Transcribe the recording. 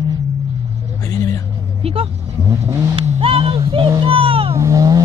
Ahí viene, mira. ¿Fico? ¡Vamos, Fico!